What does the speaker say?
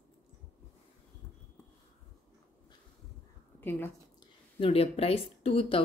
ஓகேங்களா? இதனுடைய ப்ரைஸ் 2000.